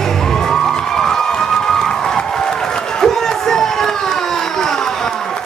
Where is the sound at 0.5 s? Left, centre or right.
Centre.